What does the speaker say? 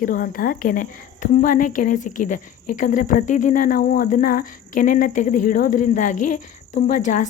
ಇರುವಂತಹ ಕೆನೆ ತುಂಬಾ ಕೆನೆ ಸಿಕ್ಕಿದೆ. ಏಕೆಂದರೆ ಪ್ರತಿದಿನ ನಾವು ಅದನ್ನು ಕೆನೆನ ತೆಗೆದು ಇಡೋದ್ರಿಂದಾಗಿ ತುಂಬ ಜಾಸ್ತಿ.